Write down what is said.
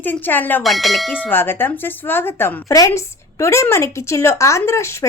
Kitchen ఛానల్లో వంటలకి స్వాగతం, సుస్వాగతం. ఫ్రెండ్స్, టుడే మన కిచెన్లో ఆంధ్ర.